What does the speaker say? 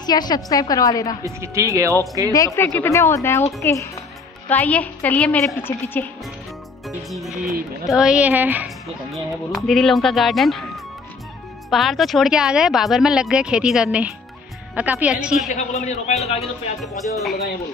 Share subscribe करवा देना। इसकी ठीक है, ओके। देखते कितने होते हैं। ओके तो आइए चलिए मेरे पीछे पीछे। तो ये है दीदी लोगों का गार्डन। पहाड़ तो छोड़ के आ गए, बाबर में लग गए खेती करने और काफ़ी अच्छी। देखा बोला मैंने रोपाई लगा के तो प्याज के पौधे लगाए हैं।